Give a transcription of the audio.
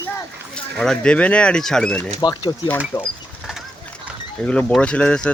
ওরা দেবে না আর ছাড়বে না। বাকচতি অন টপ। এগুলো বড় ছেলেদের সাথে।